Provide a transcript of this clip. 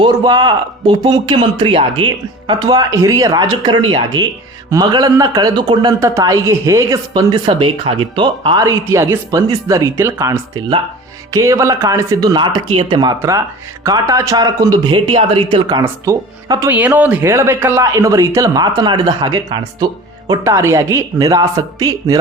ಓರ್ವ ಉಪಮುಖ್ಯಮಂತ್ರಿಯಾಗಿ ಅಥವಾ ಹಿರಿಯ ರಾಜಕಾರಣಿಯಾಗಿ ಮಗಳನ್ನ ಕಳೆದುಕೊಂಡಂತ ತಾಯಿಗೆ ಹೇಗೆ ಸ್ಪಂದಿಸಬೇಕಾಗಿತ್ತೋ ಆ ರೀತಿಯಾಗಿ ಸ್ಪಂದಿಸಿದ ರೀತಿಯಲ್ಲಿ ಕಾಣಿಸ್ತಿಲ್ಲ. ಕೇವಲ ಕಾಣಿಸಿದ್ದು ನಾಟಕೀಯತೆ ಮಾತ್ರ. ಕಾಟಾಚಾರಕ್ಕೊಂದು ಭೇಟಿಯಾದ ರೀತಿಯಲ್ಲಿ ಕಾಣಿಸ್ತು, ಅಥವಾ ಏನೋ ಒಂದು ಹೇಳಬೇಕಲ್ಲ ಎನ್ನುವ ರೀತಿಯಲ್ಲಿ ಮಾತನಾಡಿದ ಹಾಗೆ ಕಾಣಿಸ್ತು. ಒಟ್ಟಾರೆಯಾಗಿ ನಿರಾಸಕ್ತಿ.